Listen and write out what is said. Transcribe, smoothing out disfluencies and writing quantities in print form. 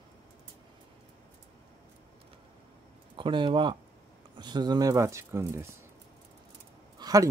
これはスズメバチくんです。針。